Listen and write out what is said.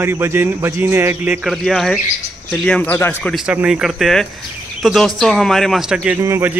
हमारी बजी ने एक लेक कर दिया है। चलिए हम ज़्यादा इसको डिस्टर्ब नहीं करते हैं। तो दोस्तों हमारे मास्टर केज में बजी।